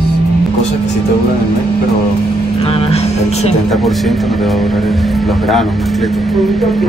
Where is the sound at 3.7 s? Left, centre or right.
Centre.